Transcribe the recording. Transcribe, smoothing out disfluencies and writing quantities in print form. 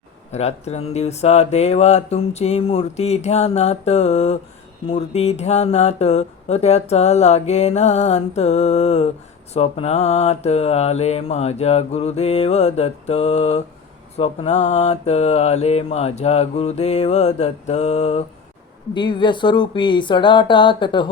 रात्रंदिवसा देवा तुमची मूर्ती ध्यानात, मूर्ती ध्यानात, त्याचा लागेना अंत. स्वप्नात आले माझ्या गुरुदेव दत्त, स्वप्नात आले माझ्या गुरुदेव दत्त. दिव्य स्वरूपी सडा टाकत.